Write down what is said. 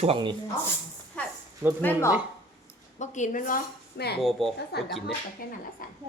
ช่วงนี้ ลดหุ่น แม่นบอก บ่กินแม่นบ่แม่ บ่ บ่ ก็สั่น บ่กินเด้ ก็แค่นั้นละสั่น